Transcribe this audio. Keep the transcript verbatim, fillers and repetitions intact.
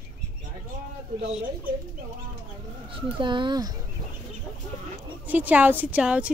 Suy ra. Xin chào, xin chào, xin.